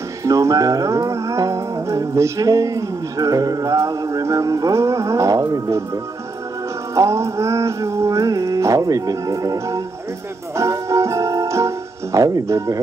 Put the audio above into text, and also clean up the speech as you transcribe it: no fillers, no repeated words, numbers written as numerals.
No matter how they change her, I'll remember her. I'll remember. All that way. I'll remember her. I remember her. I remember her.